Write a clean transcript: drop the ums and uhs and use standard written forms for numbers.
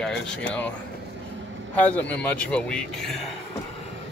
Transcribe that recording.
Guys, you know, hasn't been much of a week.